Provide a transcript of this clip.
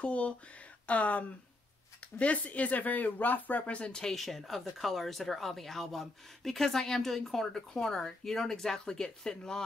Cool. This is a very rough representation of the colors that are on the album. Because I am doing corner to corner, you don't exactly get thin lines.